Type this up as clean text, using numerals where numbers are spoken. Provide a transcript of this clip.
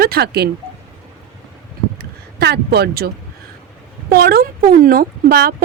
থাকেন। তাৎপর্য: পরম পূর্ণ বা।